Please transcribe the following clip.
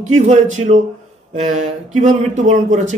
কি হয়েছিল, কিভাবে মৃত্যুবরণ করেছে?